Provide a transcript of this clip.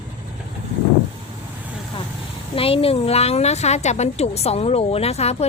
นะคะในหนึ่งลังนะคะจะบรรจุ2โหลนะคะเพื่อ